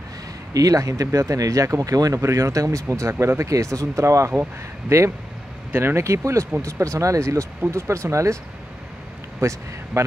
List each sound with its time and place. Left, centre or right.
0.5 s speech: right
9.4 s speech: right